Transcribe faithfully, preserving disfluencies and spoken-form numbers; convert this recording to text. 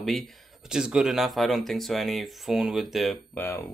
B, which is good enough. I don't think so any phone with the uh,